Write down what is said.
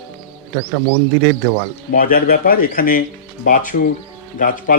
এটা একটা মন্দিরের দেওয়াল। মজার ব্যাপার, এখানে বাছুর, গাছপালা।